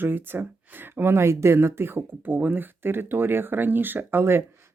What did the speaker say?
Вона йде на тих окупованих територіях раніше, але